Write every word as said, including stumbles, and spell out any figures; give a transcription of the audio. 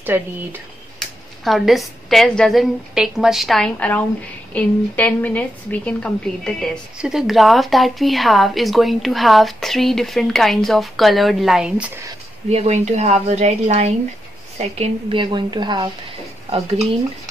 Studied. Now this test doesn't take much time, around in ten minutes we can complete the test. So the graph that we have is going to have three different kinds of colored lines. We are going to have a red line, second we are going to have a green.